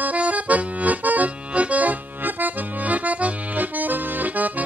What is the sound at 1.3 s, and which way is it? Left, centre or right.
Accordion, right.